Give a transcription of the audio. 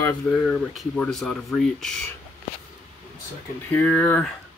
There, my keyboard is out of reach. One second here.